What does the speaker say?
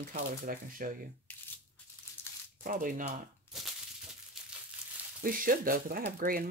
Colors that I can show you? Probably not. We should though, because I have gray in